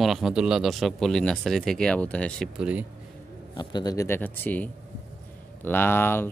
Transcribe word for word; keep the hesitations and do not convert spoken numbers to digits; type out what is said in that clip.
রহমতুল্লাহ। দর্শক, পল্লী নার্সারি থেকে আবু তাহের শিবপুরি আপনাদেরকে দেখাচ্ছি লাল।